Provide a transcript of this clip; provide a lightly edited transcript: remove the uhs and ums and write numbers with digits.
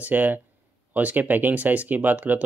है। और इसके पैकिंग साइज़ की बात करें तो।